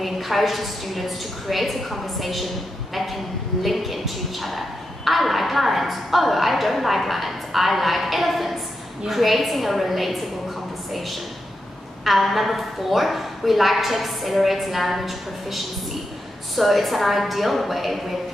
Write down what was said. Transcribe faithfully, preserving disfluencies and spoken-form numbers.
We encourage the students to create a conversation that can link into each other. I like lions. Oh, I don't like lions. I like elephants. Yeah. Creating a relatable conversation. Um, number four, we like to accelerate language proficiency. So it's an ideal way when